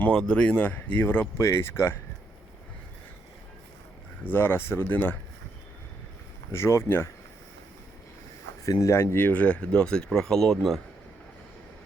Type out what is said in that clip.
Модрина європейська. Зараз середина жовтня. В Фінляндії вже досить прохолодно.